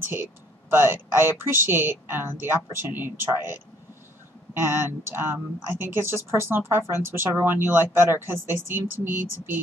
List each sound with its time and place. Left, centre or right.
0.1 s speech: right